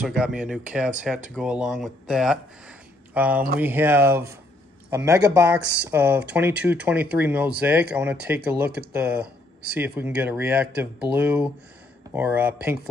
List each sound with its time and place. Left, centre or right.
0.0 s speech: centre
5.6 s speech: right
5.9 s speech: centre